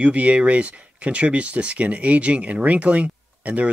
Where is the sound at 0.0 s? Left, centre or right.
Right.